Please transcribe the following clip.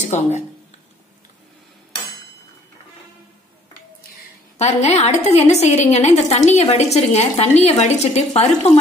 வச்சுக்கோங்க. பாருங்க, அடுத்தது என்ன செய்யறீங்கன்னா இந்த தண்ணியை வடிச்சிருங்க. தண்ணியை வடிச்சிட்டு பருப்பு.